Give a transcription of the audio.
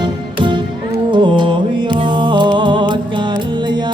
โอ้ยอดกัลยา